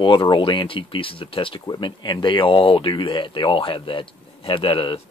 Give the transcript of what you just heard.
Other old antique pieces of test equipment, and they all do that. They all have that.